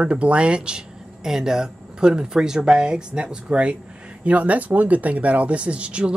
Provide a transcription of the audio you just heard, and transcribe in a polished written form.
To blanch and put them in freezer bags, and that was great. You know, and that's one good thing about all this is you